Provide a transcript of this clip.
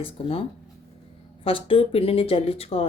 తీసుకుందాం. ఫస్ట్ పిండిని జల్లించుకోవాలి.